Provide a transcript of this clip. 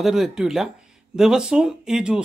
യാതൊരു തെറ്റുമില്ല. ദിവസവും ഈ ജ്യൂസ്.